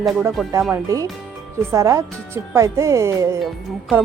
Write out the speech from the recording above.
కూడా కొట్టామండి. చూసారా, చిప్ అయితే ముక్కలు.